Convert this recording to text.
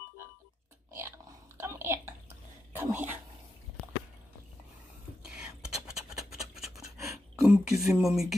Come here. Come here. Come here. Come kiss mommy.